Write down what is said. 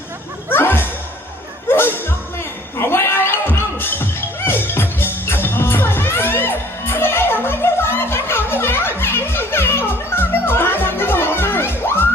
ล็อกแม่ เอาไว้เอา ไม่เหรอไม่ที่ว่าไม่แกหอมอีกแล้ว หอมไม่มาไม่หอม ตาดำก็หอมได้